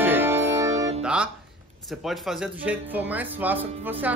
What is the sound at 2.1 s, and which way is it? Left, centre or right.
A man's voice, centre.